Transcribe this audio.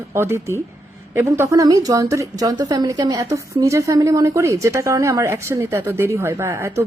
অদিতি। এবং তখন আমি জয়ন্ত ফ্যামিলিকে আমি এত নিজের ফ্যামিলি মনে করি, যেটা কারণে আমার অ্যাকশন নিতে এত দেরি হয় বা এত।